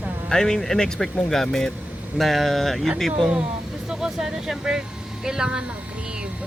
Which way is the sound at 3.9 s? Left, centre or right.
Centre.